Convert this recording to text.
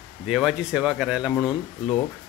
देवाची सेवा करायला म्हणून लोक.